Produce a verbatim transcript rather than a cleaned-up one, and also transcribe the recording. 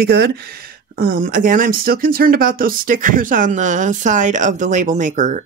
Good. Um, again, I'm still concerned about those stickers on the side of the label maker.